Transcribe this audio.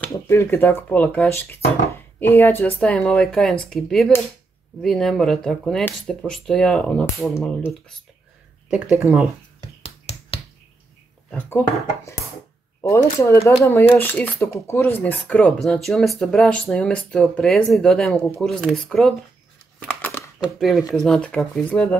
Otprilike tako pola kašikice. I ja ću da stavim ovaj kajenski biber. Vi ne morate ako nećete, pošto ja onako volim malo ljutkasto. Tek, tek malo. Tako. Ovdje ćemo da dodamo još isto kukuruzni skrob. Znači umjesto brašna i umjesto prezli dodajemo kukuruzni skrob. Otprilike znate kako izgleda.